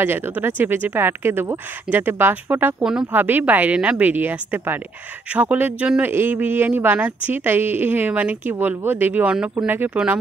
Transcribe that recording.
যায় ততটা চেপে চেপে আটকে দেবো, যাতে বাষ্পটা কোনোভাবেই বাইরে না বেরিয়ে আসতে পারে। সকলের জন্য এই বিরিয়ানি বানাচ্ছি, তাই মানে কি বলবো, দেবী অন্নপূর্ণাকে প্রণাম।